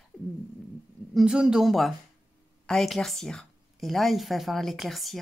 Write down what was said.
Une zone d'ombre à éclaircir. Et là, il va falloir l'éclaircir.